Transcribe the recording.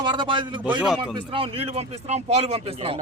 వరద బాధితులకు భోజనం పంపిస్తున్నాం, నీళ్లు పంపిస్తున్నాం, పాలు పంపిస్తున్నాం.